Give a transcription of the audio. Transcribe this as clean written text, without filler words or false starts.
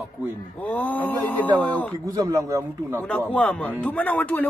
Makueni. Oh. Unajua ile dawa ya ukiguza mlango ya mtu unakwama. Unakwama. Ndio maana watu wale.